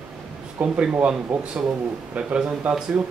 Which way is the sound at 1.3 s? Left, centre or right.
Centre.